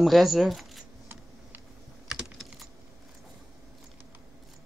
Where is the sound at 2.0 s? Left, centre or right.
Centre.